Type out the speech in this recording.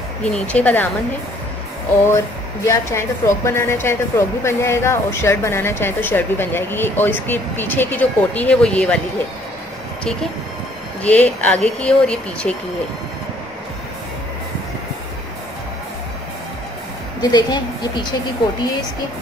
ये नीचे का दामन है और ये आप चाहें तो फ्रॉक बनाना चाहें तो फ्रॉक भी बन जाएगा और शर्ट बनाना चाहें तो शर्ट भी बन जाएगी। और इसके पीछे की जो कोटी है वो ये वाली है, ठीक है। ये आगे की है और ये पीछे की है। ये देखें, ये पीछे की कोटी है इसकी।